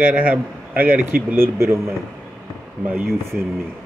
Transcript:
I gotta keep a little bit of my youth in me.